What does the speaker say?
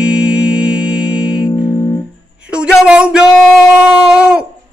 လှူကြပါဦးဗျို့။